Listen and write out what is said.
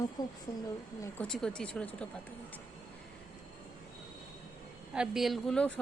খুব সুন্দর, মানে কচি কচি ছোটো ছোটো পাতা হয়েছে। আর বেলগুলো।